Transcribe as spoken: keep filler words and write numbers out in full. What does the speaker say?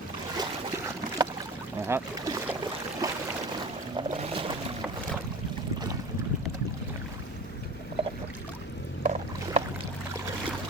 นะครับ